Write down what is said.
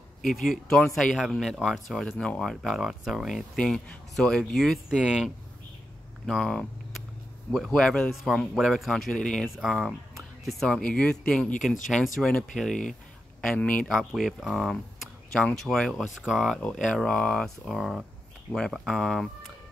If you don't say you haven't met Artstar, there's no art about Artstar or anything. So if you think, you know, whoever is from whatever country it is, just tell them if you think you can change Serendipity and meet up with Jang Choi or Scott or Eros or whatever.